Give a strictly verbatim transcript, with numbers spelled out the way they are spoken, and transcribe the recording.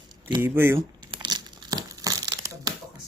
Tibay oh.